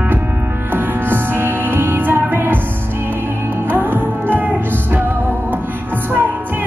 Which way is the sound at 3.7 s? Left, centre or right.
Right.